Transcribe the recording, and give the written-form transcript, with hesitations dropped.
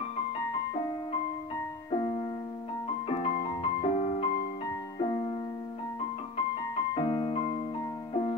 (no speech)